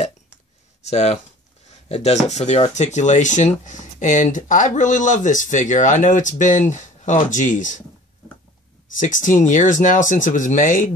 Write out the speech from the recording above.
So that does it for the articulation. And I really love this figure. I know it's been, oh geez, 16 years now since it was made.